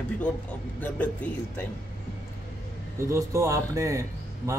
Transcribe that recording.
भी वो घर में थी इस टाइम। तो दोस्तों, आपने माँ।